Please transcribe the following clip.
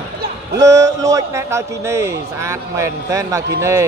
លើកលួចណែដោយគីណេស្អាតមែនទែនបាទគីណេ។